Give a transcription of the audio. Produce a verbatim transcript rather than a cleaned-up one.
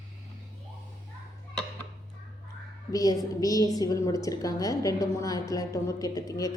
PS BA civil முடிச்சிருக்காங்க. ரெண்டு மூணு ஆயிரத்தி தொள்ளாயிரத்தி தொண்ணூற்றி எட்டு திங்க.